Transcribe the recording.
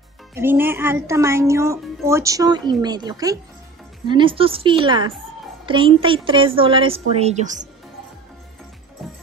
Vine al tamaño 8,5, ¿ok? Vean estos filas, $33 por ellos.